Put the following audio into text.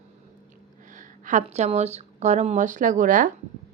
Half চামচ গরম মশলা গুঁড়া।